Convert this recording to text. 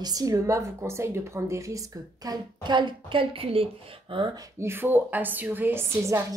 Ici, le mat vous conseille de prendre des risques calculés. Hein. Il faut assurer ses arrières.